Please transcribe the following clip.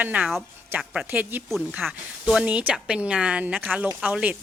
กันหนาวจากประเทศญี่ปุ่นค่ะ ตัวนี้จะเป็นงานนะคะลกเอาเลต